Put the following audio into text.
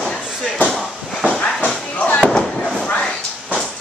Six. Right. Right.